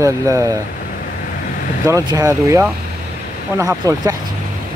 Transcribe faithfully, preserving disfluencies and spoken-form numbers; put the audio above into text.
الدرج هذويا ونهبطوا لتحت.